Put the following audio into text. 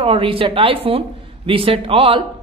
Or reset iPhone, reset all.